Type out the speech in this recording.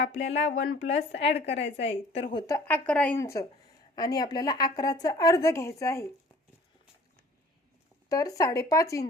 आपल्याला 1 plus add करायचं आहे, तर होतं 11 इंच आणि आपल्याला 11चं अर्ध घ्यायचं आहे, तर 5.5 इंच.